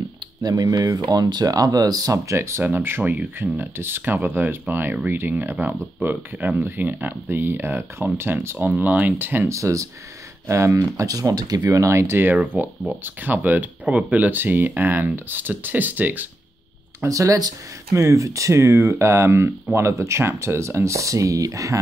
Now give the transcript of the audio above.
Then we move on to other subjects, and I'm sure you can discover those by reading about the book and looking at the contents online. Tensors. I just want to give you an idea of what's covered, probability and statistics. And so let's move to one of the chapters and see